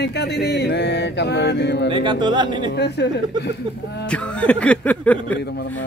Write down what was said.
Nekat ini. Nekat loh ini. Nekat dolan ini. Ngeri teman-teman.